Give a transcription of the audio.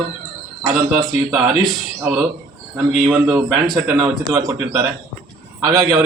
ಆದಂಥ ಶ್ರೀಯುತ ಹರೀಶ್ ಅವರು ನಮಗೆ ಈ ಒಂದು ಬ್ಯಾಂಡ್ ಸೆಟ್ಟನ್ನು ಉಚಿತವಾಗಿ ಕೊಟ್ಟಿರ್ತಾರೆ. ಹಾಗಾಗಿ ಅವರು.